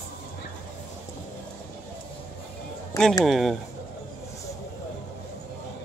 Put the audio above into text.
Nee.